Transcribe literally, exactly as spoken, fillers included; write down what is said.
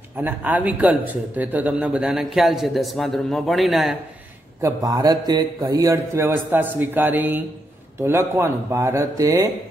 અને આ વિકલ્પ છે, તો એ તો તમને બધાને ખ્યાલ છે, દસમા ધોરણમાં ભણીને આવ્યા કે ભારતે કઈ અર્થવ્યવસ્થા સ્વીકારી? તો લખવાનું ભારતે.